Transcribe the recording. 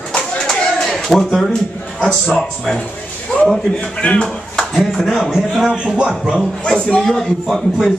1:30? That sucks, man. Fucking half an hour. Half an hour for what, bro? Fucking New York, we fucking play.